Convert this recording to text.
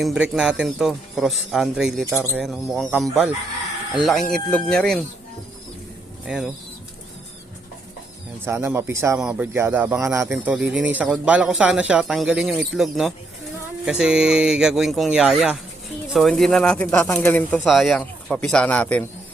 Break natin to, cross Andre Litar. Ayan, oh, mukhang kambal. Ang laking itlog niya rin. Ayan oh. Ayan, sana mapisa mga birdkada. Abangan natin to. Lilinisan ko. Bala ko sana siya tanggalin yung itlog, no? Kasi gagawin kong yaya. So hindi na natin tatanggalin to, sayang. Papisa natin.